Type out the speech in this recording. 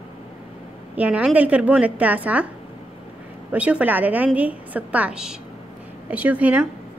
يعني عند الكربون التاسعة، وأشوف العدد عندي 16. أشوف هنا.